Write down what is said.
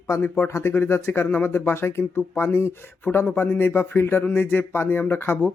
পানির পট হাতে করে যাচ্ছি, কারণ আমাদের বাসায় কিন্তু পানি, ফোটানো পানি নেই বা ফিল্টারও নেই যে পানি আমরা খাবো।